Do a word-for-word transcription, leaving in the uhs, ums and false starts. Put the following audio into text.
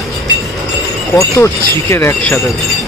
কত চিকেন একসাথে।